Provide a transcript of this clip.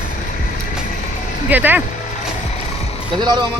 घेत आहे. कसे लाडू मामा?